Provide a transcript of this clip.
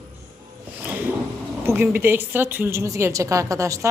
Bugün bir de ekstra tülcümüz gelecek arkadaşlar.